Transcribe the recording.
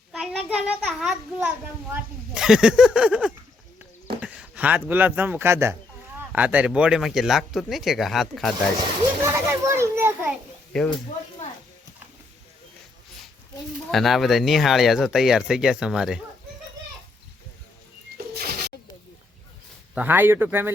કાલ લગન હતા, હાથ ગુલાબ જાંબુ વાટી ગયા. હાથ ગુલાબ જાંબુ ખાધા? આ તારી બોડીમાં કે લાગતું જ નહીં છે કે હાથ ખાધા છે. ઈ ખરેખર બોડી દેખાય. એવું છે? અને આ બધા નિહાળિયા જો તૈયાર થઈ ગયા છે અમારે. તો હા, યુટ્યુબ ફેમિલી.